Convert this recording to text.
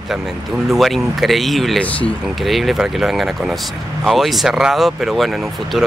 Exactamente, un lugar increíble, increíble para que lo vengan a conocer. A hoy cerrado, pero bueno, en un futuro.